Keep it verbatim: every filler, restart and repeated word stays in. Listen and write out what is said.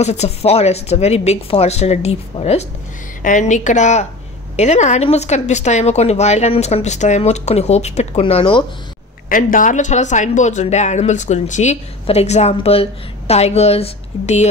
It's a forest, it's a very big forest and deep forest. And ఇక్కడ ఏదైనా animals కనిపిస్తాయేమో, కొన్ని wild animals కనిపిస్తాయేమో కొన్ని hopes పెట్టుకున్నాను. And దారిలో చాలా సైన్ బోర్డ్స్ ఉంటాయి యానిమల్స్ గురించి. For example tigers, deer.